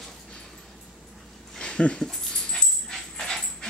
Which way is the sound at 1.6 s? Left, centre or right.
Centre.